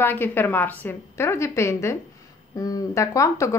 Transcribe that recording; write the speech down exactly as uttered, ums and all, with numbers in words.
Anche fermarsi, però dipende mm, da quanto.